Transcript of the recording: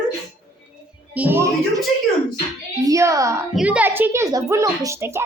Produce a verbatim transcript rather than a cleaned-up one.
O video mu çekiyorsunuz? Ya, video çekiyoruz da vlog işte.